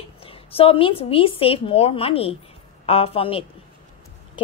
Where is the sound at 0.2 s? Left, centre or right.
Left.